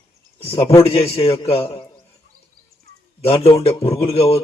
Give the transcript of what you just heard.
Support చేసే యొక్క దాంట్లో ఉండే పురుగులు కావచ్చు.